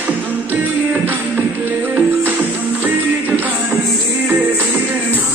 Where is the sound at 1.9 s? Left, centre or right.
Right.